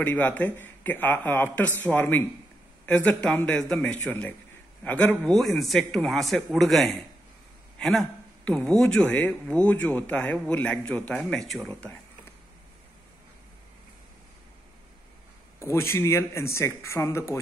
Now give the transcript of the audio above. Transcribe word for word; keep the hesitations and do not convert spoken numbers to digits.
बड़ी बात है कि after swarming is the termed as the mature lac. अगर वो इंसेक्ट वहां से उड़ गए हैं, है ना, तो वो जो है वो जो होता है वो लैक जो होता है मैच्योर होता है। Cochineal insect from the.